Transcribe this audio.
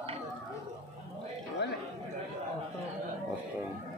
వస్తాం.